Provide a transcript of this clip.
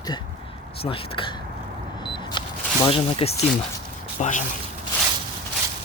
Знахідка. Бажана якась цінна. Бажана.